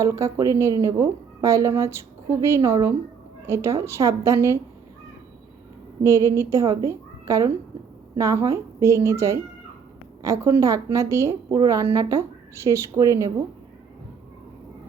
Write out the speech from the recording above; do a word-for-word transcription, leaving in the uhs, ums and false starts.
হালকা করে নেড়ে নেব। বাইলা মাছ খুবই নরম, এটা সাবধানে নেড়ে নিতে হবে, কারণ না হয় ভেঙে যায়। এখন ঢাকনা দিয়ে পুরো রান্নাটা শেষ করে নেব।